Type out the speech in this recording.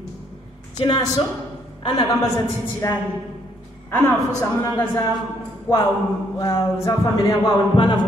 Chinanso anakamba za tsitsi lake. Anawafunsa amunanga za kwawo, za family yakwawo, ndipo.